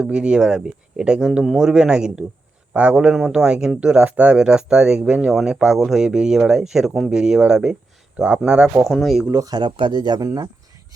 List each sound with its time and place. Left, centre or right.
0.0 s speech: centre
8.9 s speech: centre
9.4 s speech: right
10.2 s speech: right